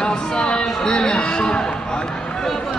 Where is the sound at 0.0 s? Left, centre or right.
Centre.